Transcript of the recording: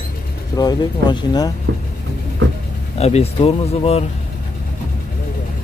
Chiroyli mashina. ABS tormozi bor.